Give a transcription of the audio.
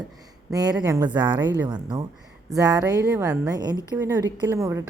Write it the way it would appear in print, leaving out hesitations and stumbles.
നേരെ ഞങ്ങൾ സാറയിൽ വന്നു. സാറയിൽ വന്ന് എനിക്ക് പിന്നെ ഒരിക്കലും അവിടെ.